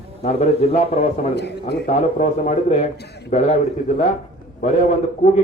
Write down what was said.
ನಾನು ಬರೀ ಜಿಲ್ಲಾ ಪ್ರವಾಸ ಮಾಡಿದೆ, ಹಂಗ ತಾಲೂಕು ಪ್ರವಾಸ ಮಾಡಿದ್ರೆ ಬೆಳಗಾವಿ ಬಿಡ್ತಿದ್ದಿಲ್ಲ. ಬರೇ ಒಂದು ಕೂಗಿ.